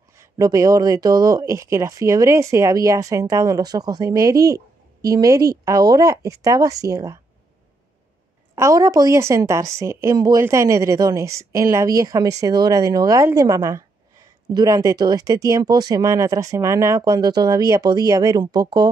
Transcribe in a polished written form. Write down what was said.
Lo peor de todo es que la fiebre se había asentado en los ojos de Mary y Mary ahora estaba ciega. Ahora podía sentarse, envuelta en edredones, en la vieja mecedora de nogal de mamá. Durante todo este tiempo, semana tras semana, cuando todavía podía ver un poco,